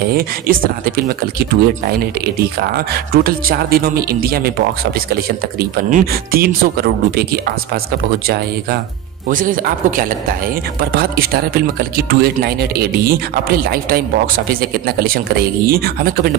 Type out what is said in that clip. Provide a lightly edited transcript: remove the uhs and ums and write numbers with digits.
इस तरह से फिल्म कल्कि 2898 AD का टोटल 4 दिनों में इंडिया में box office collection तकरीबन 300 करोड़ रुपए के आसपास का पहुंच जाएगा। वैसे आपको क्या लगता है प्रभास स्टारर फिल्म कल्कि 2898 AD अपने life time box office से कितना कलेक्शन करेगी? हमें कमेंट।